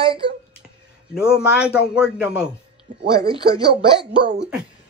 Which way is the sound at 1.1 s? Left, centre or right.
Centre.